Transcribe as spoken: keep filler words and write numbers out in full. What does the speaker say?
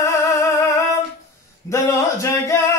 Dilo.